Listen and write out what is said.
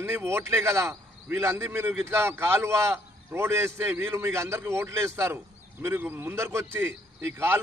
అన్ని ఓట్లే కదా. వీళ్ళందరూ మీరు ఇట్లా కాలువ రోడ్డు వేస్తే వీళ్ళు మీకు అందరికీ ఓట్లు వేస్తారు. మీరు ముందరికి వచ్చి ఈ కాలువ.